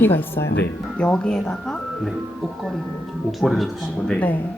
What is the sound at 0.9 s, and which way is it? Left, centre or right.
Speech, centre.